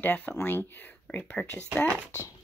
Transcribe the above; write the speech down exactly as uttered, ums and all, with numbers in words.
Definitely repurchase that.